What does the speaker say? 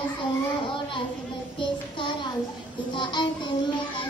Semua orang seperti sekarang. Jutaan terima kasih.